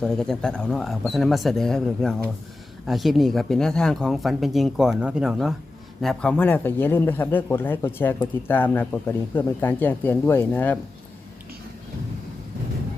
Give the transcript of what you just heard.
ตัวใดก็จังตัดเอาเนาะเอาพัฒนามาเสนอให้พี่น้องเอา คลิปนี้ก็เป็นแนวทางของฝันเป็นจริงก่อนเนาะพี่น้องเนาะนะครับเข้ามาแล้วก็อย่าลืมนะครับเด้อกดไลค์กดแชร์กดติดตามนะกดกระดิ่งเพื่อเป็นการแจ้งเตือนด้วยนะครับ